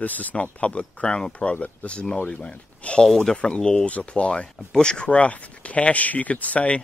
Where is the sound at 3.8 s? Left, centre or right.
Left.